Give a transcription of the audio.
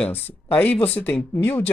Aí você tem 1000 de